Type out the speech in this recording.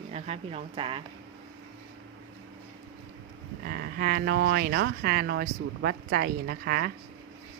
นะคะพี่น้องจ๋า ฮานอยเนาะฮานอยสูตรวัดใจนะคะ